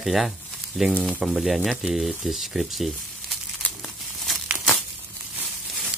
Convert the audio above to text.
Ya, link pembeliannya di deskripsi.